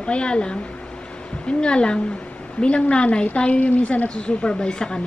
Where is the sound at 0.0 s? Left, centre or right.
Left.